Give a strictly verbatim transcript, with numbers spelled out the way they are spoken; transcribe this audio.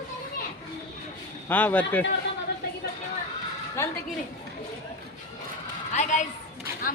ಹಾಂ, ಬರ್ತೀವಿ. ನನ್ ತೆಗೀರಿ. Hi guys.